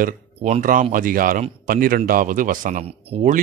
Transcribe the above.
1ஆம் அதிகாரம் 12வது வசனம். ஒளி.